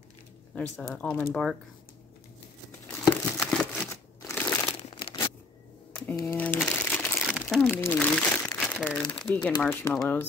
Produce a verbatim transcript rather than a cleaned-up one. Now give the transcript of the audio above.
There's the almond bark. And I found these. They're vegan marshmallows.